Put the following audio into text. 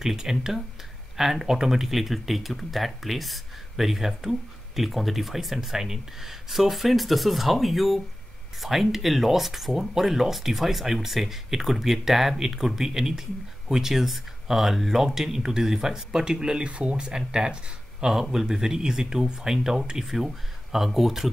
Click enter, and automatically it will take you to that place where you have to click on the device and sign in. So friends, this is how you find a lost phone or a lost device. I would say it could be a tab, it could be anything which is logged in into this device. Particularly phones and tabs will be very easy to find out if you go through.